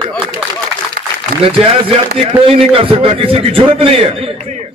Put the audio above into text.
नजायज ज्यादती कोई नहीं कर सकता, किसी की जरूरत नहीं है।